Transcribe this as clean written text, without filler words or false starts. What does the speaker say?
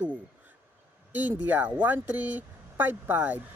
India 1355.